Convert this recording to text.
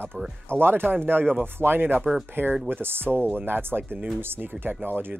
Upper. A lot of times now you have a Flyknit upper paired with a sole, and that's like the new sneaker technology.